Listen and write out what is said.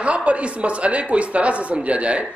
यहां पर इस मसले को इस तरह से समझा जाए।